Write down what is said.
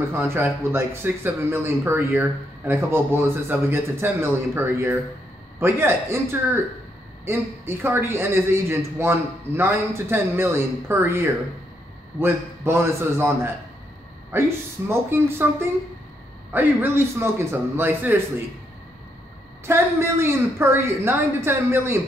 Contract with like 6-7 million per year and a couple of bonuses that would get to 10 million per year. But yeah, Icardi and his agent want 9 to 10 million per year with bonuses on that. Are you smoking something? Are you really smoking something? Like, seriously. 10 million per year, 9 to 10 million.